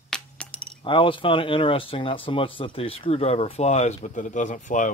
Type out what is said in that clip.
I always found it interesting, not so much that the screwdriver flies, but that it doesn't fly